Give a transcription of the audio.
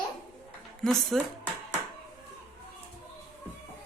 Nasıl?